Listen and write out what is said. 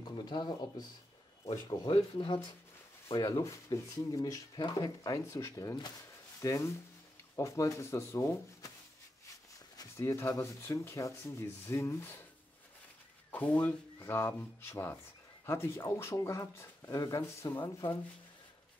Kommentare, ob es euch geholfen hat, euer Luft-Benzin-Gemisch perfekt einzustellen. Denn oftmals ist das so, ich sehe teilweise Zündkerzen, die sind kohlrabenschwarz. Hatte ich auch schon gehabt, ganz zum Anfang.